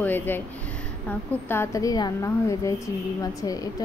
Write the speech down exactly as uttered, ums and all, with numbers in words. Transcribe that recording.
হয়ে যায়, খুব তাড়াতাড়ি রান্না হয়ে যায় চিংড়ি মাছের। এটা।